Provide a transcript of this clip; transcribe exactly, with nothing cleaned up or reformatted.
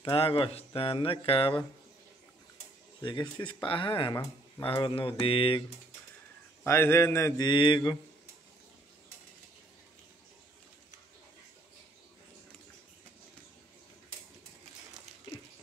Tá gostando, né, cabra? Chega e se esparrama, mas eu não digo. Mas eu não digo.